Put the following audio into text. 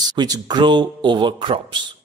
which grow over crops.